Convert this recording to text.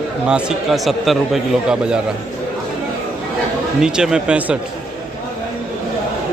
नासिक का 70 रुपये किलो का बाजार रहा, नीचे में 65।